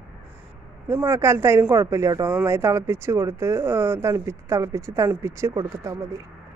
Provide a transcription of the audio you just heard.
ഇത് മഴക്കാലത്തായാലും കുഴപ്പമില്ല കേട്ടോ. നന്നായി തിളപ്പിച്ച് കൊടുത്ത് തിളപ്പിച്ച് തണുപ്പിച്ച് കൊടുത്താൽ മതി.